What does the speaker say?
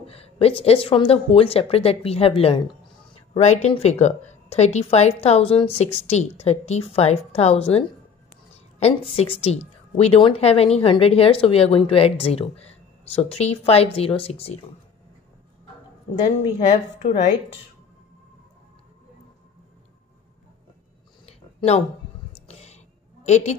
which is from the whole chapter that we have learned. Write in figure 35,060, 35,060. We don't have any 100 here, so we are going to add 0. So 35060. Then we have to write now 80.